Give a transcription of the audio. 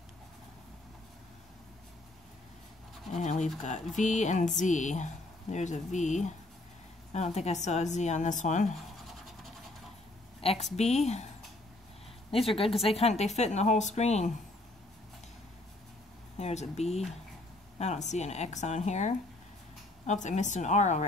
And we've got V and Z. There's a V. I don't think I saw a Z on this one. XB. These are good because they fit in the whole screen. There's a B. I don't see an X on here. Oops, I missed an R already.